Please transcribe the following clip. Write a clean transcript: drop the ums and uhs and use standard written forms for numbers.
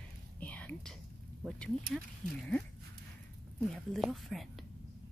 And what do we have here? We have a little friend.